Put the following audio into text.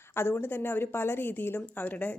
അതുകൊണ്ട് തന്നെ അവർ പല രീതിയിലും അവരുടെ